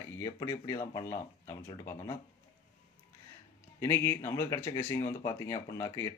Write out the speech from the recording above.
எப்படி எப்படியெல்லாம் பண்ணலாம் அப்படின்னு சொல்லிட்டு பார்த்தோம்னா, இன்றைக்கி நம்மளுக்கு கிடைச்ச கெஸிங் வந்து பார்த்தீங்க அப்படின்னாக்க.